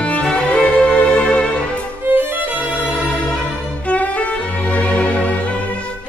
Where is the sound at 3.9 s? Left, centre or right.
Left.